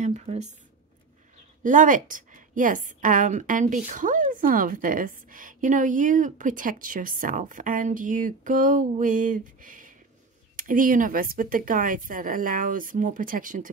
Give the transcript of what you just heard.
Empress. Love it. Yes. And because of this, you know, you protect yourself and you go with the universe, with the guides that allows more protection to